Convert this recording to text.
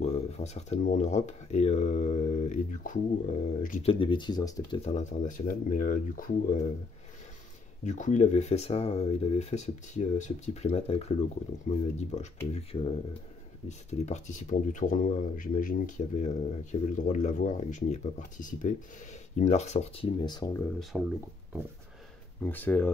Enfin certainement en Europe. Et du coup, je dis peut-être des bêtises, hein, c'était peut-être à l'international, mais du coup, il avait fait ça, il avait fait ce petit playmat avec le logo. Donc moi, il m'a dit, bah, je peux, vu que c'était les participants du tournoi, j'imagine qu'ils avaient le droit de l'avoir et que je n'y ai pas participé. Il me l'a ressorti, mais sans le logo. Voilà. Donc c'est